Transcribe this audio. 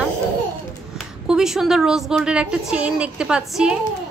খুবই সুন্দর রোজ গোল্ডের একটা চেইন দেখতে পাচ্ছি।